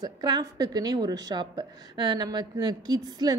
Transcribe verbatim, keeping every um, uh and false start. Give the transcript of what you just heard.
கிராஃப்ட்டுக்குன்னே ஒரு ஷாப்பு. நம்ம கிட்ஸ்லேருந்து.